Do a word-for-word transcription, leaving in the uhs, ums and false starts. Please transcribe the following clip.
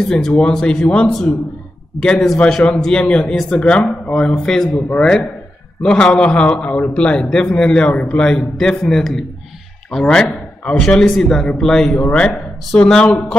twenty-one. So if you want to get this version, D M me on Instagram or on Facebook. All right, no how, no how, I'll reply. Definitely I'll reply you, definitely. All right, I'll surely sit and reply you. All right, so now.